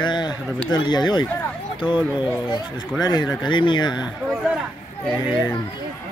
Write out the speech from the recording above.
Ha representado el día de hoy. Todos los escolares de la Academia.